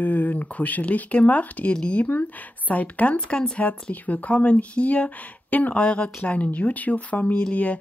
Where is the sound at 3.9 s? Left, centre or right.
Left.